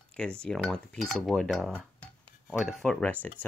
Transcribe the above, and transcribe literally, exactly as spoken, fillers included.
'cause you don't want the piece of wood, uh, or the footrest itself.